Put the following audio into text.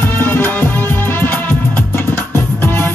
(no speech)